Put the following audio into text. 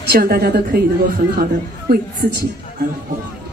希望大家都可以能够很好的为自己而活。